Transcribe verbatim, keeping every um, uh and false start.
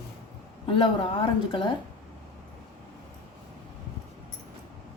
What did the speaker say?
நல்ல ஒரு orange colour.